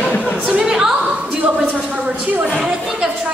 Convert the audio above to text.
So maybe I'll do open source hardware too, and I think I've tried.